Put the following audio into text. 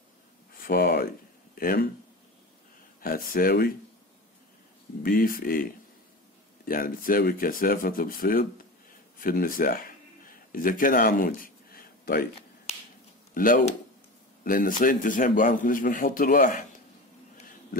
Phi M هتساوي B في A، يعني بتساوي كثافة الفيض في المساحة إذا كان عمودي. طيب لو لأن sine 90 بواحد ما كناش بنحط الواحد.